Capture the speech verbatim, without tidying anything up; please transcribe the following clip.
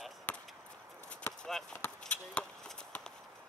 Left.